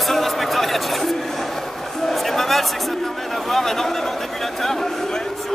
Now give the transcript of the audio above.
Seul l'inspecteur Gadget. Ce qui est pas mal, c'est que ça permet d'avoir énormément d'émulateurs. Ouais. Sur